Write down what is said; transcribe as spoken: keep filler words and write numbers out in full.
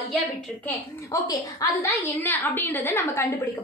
ஐயா விட்டுருக்கேன். ஓகே, அதுதான் என்ன அப்படின்றத நம்ம கண்டுபிடிக்க.